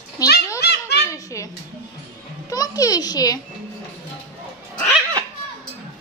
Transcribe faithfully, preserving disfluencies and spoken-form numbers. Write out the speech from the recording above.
মিঠু, তোমার কি হয়েছে? তোমার কি হয়েছে?